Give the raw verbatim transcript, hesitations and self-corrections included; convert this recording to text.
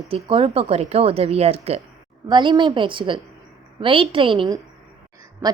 கொழுப்பை குறைக்க உதவியாக இருக்குது. வலிமை பயிற்சிகள், வெயிட் ட்ரைனிங்.